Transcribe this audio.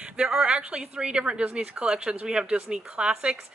There are actually three different Disney collections. We have Disney Classics.